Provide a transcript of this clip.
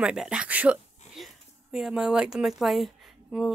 My bed, actually. We have my light that makes my